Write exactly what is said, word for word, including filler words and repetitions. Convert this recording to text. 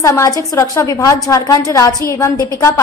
सामाजिक सुरक्षा विभाग झारखंड रांची एवं दीपिका।